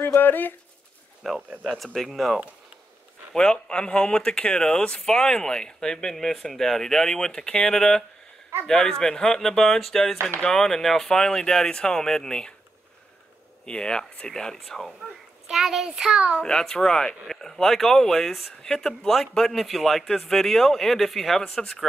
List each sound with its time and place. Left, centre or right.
0.0 s speech: left
1.5 s speech: right
2.0 s speech: centre
3.3 s speech: centre
13.7 s speech: centre
15.4 s a child's voice: centre
16.4 s speech: centre
21.4 s speech: centre